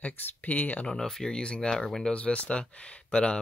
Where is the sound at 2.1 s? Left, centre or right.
Left.